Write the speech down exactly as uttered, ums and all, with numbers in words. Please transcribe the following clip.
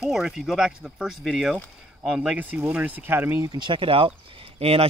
If you go back to the first video on Legacy Wilderness Academy, you can check it out. And I